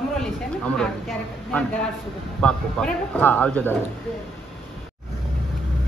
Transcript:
અમરોલી છે ને? અમરોલી. હા, ક્યારેક ત્યાં આવશું. પાક્કું પાક્કું. હા, આવજો દાદી.